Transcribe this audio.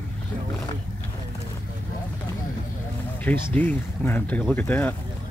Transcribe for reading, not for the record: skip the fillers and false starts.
Case D. I'm gonna have to take a look at that.